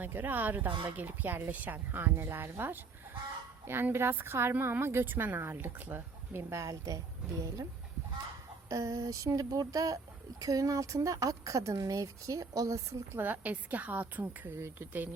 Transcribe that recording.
Göre Ağrı'dan da gelip yerleşen haneler var. Yani biraz karma ama göçmen ağırlıklı bir belde diyelim. Şimdi burada köyün altında Akkadın mevki olasılıkla eski Hatun köyüydü deniyor.